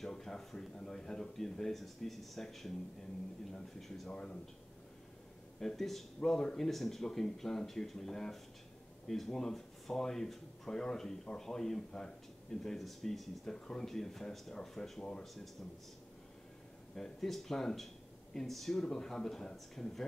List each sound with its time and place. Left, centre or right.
0.0 s speech: centre
4.1 s speech: centre
5.6 s speech: centre
16.9 s speech: centre